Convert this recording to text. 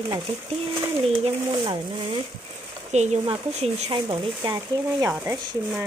Lawm tiag tiag li, yeej muaj lawm no na. Ces yus mas kuj tsis ntshai npaum li cas thiab na yom, tab sis mas.